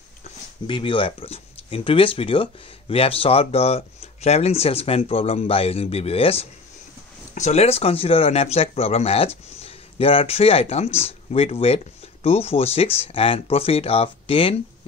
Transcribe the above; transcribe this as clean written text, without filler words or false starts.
BBO approach. In previous video, we have solved the traveling salesman problem by using BBOS. So let us consider a knapsack problem as there are three items with weight 2, 4, 6 and profit of 10,